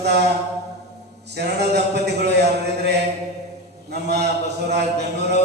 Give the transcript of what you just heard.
ಶರಣ ದಂಪತಿಗಳು ಯಾರಿದ್ರೆ ನಮ್ಮ ಬಸವರಾಜ್ ದಣ್ಣೂರವರು.